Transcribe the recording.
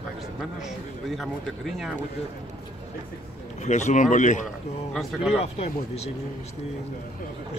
Ευχαριστημένος, δεν είχαμε ούτε γκρίνια, ούτε. Ευχαριστούμε πολύ. Το κρύο αυτό εμποδίζει στην.